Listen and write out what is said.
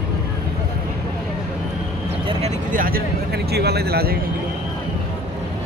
হাজার খানিক যদি হাজার খানিক চুই বালাই দিলে হাজার খানিক।